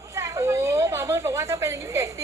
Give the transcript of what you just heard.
โอ้บ่าวมืดบอกว่าถ้าเป็นอย่างนี้แจก